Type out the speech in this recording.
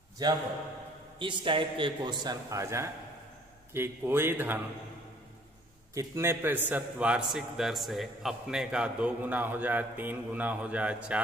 जब इस टाइप के क्वेश्चन आ जाए कि कोई धन कितने प्रतिशत वार्षिक दर से अपने का 2 गुना हो जाए, 3 गुना हो जाए, 4।